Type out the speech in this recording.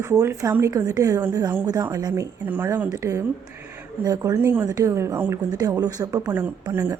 Whole ஃபேமிலிக்கு வந்துட்டு வந்து அவங்க தான் எல்லாமே. இந்த மாதிரி தான் வந்துட்டு அந்த குழந்தைங்க வந்துட்டு அவங்களுக்கு வந்துட்டு அவ்வளோ சப்போர்ட் பண்ணுங்க.